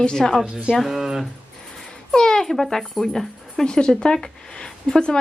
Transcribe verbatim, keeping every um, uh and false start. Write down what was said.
Mniejsza opcja. Nie, chyba tak pójdę. Myślę, że tak. Po co.